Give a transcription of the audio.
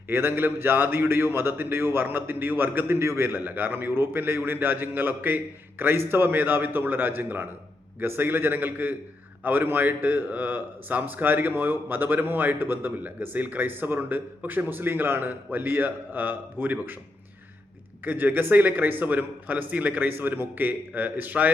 ഏതെങ്കിലും ജാതിയുടെയോ മതത്തിൻ്റെയോ വർണ്ണത്തിൻ്റെയോ വർഗത്തിൻ്റെയോ പേരിലല്ല. കാരണം European union രാജ്യങ്ങളൊക്കെ ക്രൈസ്തവ മേധാവിത്വമുള്ള രാജ്യങ്ങളാണ്. ഗസയിലെ ജനങ്ങൾക്ക് അവരുമായിട്ട് സാംസ്കാരികമോ മതപരമോ ആയിട്ട് ബന്ധമില്ല. ഗസയിൽ ക്രൈസ്തവരുണ്ട്, പക്ഷേ മുസ്ലിങ്ങളാണ് വലിയ ഭൂരിപക്ഷം. ഗസയിലെ ക്രൈസ്തവരും ഫലസ്തീനിലെ ക്രൈസ്തവരുമൊക്കെ ഇസ്രായേൽ.